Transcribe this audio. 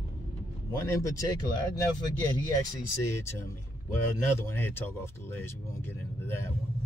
One in particular, I'd never forget, he actually said to me, well, another one had to talk off the ledge. We won't get into that one.